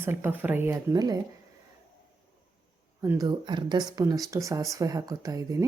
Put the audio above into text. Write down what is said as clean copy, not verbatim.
ಸ್ವಲ್ಪ ಫ್ರೈ ಆದಮೇಲೆ ಒಂದು ಅರ್ಧ ಸ್ಪೂನಷ್ಟು ಸಾಸಿವೆ ಹಾಕೋತಾ ಇದ್ದೀನಿ.